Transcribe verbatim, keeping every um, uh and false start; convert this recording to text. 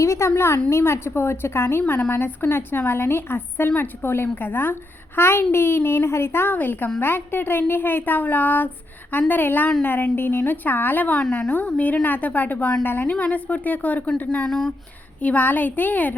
జీవితంలో అన్నీ మర్చిపోవచ్చు, కానీ మన మనసుకు నచ్చిన వాళ్ళని అస్సలు మర్చిపోలేం కదా. హాయ్ అండి, నేను హరిత. Welcome back to Trendy Haritha Vlogs. అందరు ఎలా ఉన్నారండి? నేను చాలా బాగున్నాను. మీరు నాతో పాటు బాగుండాలని మనస్ఫూర్తిగా కోరుకుంటున్నాను. ఇవాళ అయితే.